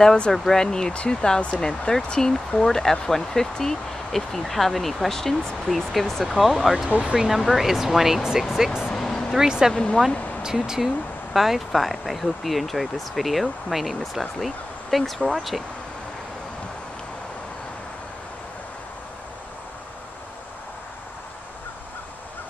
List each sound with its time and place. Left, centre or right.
0.0 s speech: centre
6.9 s speech: right
7.2 s speech: centre
8.9 s vehicle: centre
9.3 s speech: centre